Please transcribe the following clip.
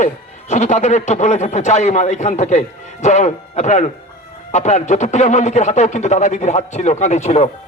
শুধু তাদের একটু বলে যেতে চাই এখান থেকে যে আপনার জ্যোতিপ্রিয় মল্লিকের হাতেও কিন্তু দাদা দিদির হাত ছিল, কাঁধে ছিল।